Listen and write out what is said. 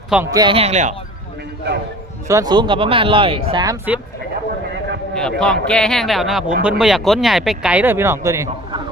ท้องแก่แห้งแล้ว ส่วนสูงกับประมาณ130นี่ครับท้องแก่แห้งแล้วนะครับผมเพิ่นบ่อยากขนใหญ่ไปไกลเลยพี่น้องตัวนี้